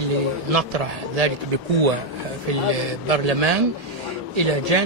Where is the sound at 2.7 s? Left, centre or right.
Right.